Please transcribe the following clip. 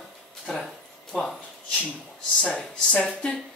3, 4, 5, 6, 7.